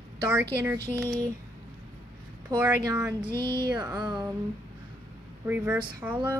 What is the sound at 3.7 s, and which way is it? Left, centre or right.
Speech, centre.